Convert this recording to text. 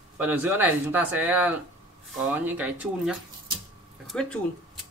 Phần ở giữa này thì chúng ta sẽ có những cái chun nhé, cái khuyết chun.